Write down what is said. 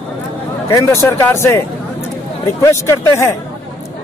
केंद्र सरकार से रिक्वेस्ट करते हैं।